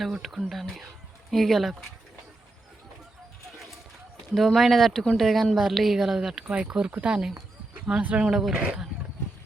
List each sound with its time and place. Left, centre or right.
0.0 s speech: centre
4.4 s a woman's voice: centre
6.4 s speech: centre